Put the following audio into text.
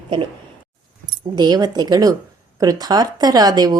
ದೇವತೆಗಳು ಕೃತಾರ್ಥರಾದೆವು.